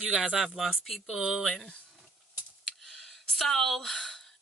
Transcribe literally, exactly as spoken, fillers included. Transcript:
You guys, I've lost people. And so